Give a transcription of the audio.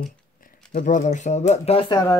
the brother. So best out.